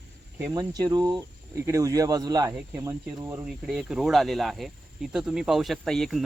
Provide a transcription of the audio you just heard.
खेमनचेरू इकडे उजव्या बाजूला आहे. खेमनचेरूवरून इकडे एक रोड आलेला आहे. इथं तुम्ही पाहू शकता एक.